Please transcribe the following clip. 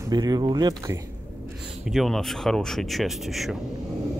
Бери рулеткой. Где у нас хорошая часть еще?